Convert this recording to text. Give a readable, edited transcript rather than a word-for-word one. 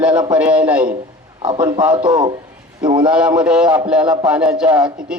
आपल्याला पर्याय नाही. आपण पाहतो की उन्हाळ्यामध्ये आपल्याला पाण्याच्या किती.